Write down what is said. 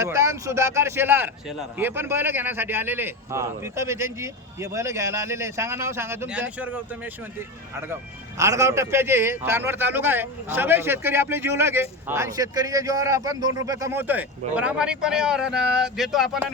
रतन सुधाकर शेलार. शेलार. हे पण बैल घेण्यासाठी आलेले. पिकअप आहे त्यांची, हे बैल घ्यायला आलेले. सांगा, नाव सांगा तुमचं. ज्ञानेश्वर गौतम यशवंती, आडगाव. आडगाव टप्प्याचे, चांदवड तालुका आहे. सगळे शेतकरी आपले जीवलाग आहे आणि शेतकरीच्या जीवावर आपण 2 रुपये कमवतोय. प्रामाणिकपणे देतो आपण.